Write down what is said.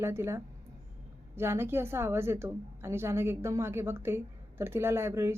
तिला जानकी असा आवाज येतो आणि जानकी एकदम मागे बघते तर तिला लायब्ररी.